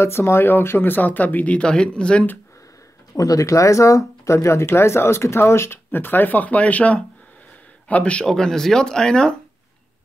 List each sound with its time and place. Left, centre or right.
0.0 s a man's voice: left; by 2.2 s centre
3.4 s speech: left
4.6 s speech: left
5.9 s a man's voice: left
8.3 s speech: centre